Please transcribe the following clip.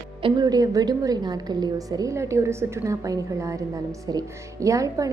எங்களுடைய விடுமுறை நாட்கள்லேயோ சரி, இல்லாட்டி ஒரு சுற்றுலா பயணிகளாக இருந்தாலும் சரி, யாழ்ப்பாண.